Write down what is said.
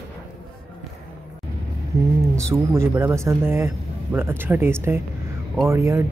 Soup मुझे बड़ा पसंद आया है, बड़ा अच्छा टेस्ट है। और यार।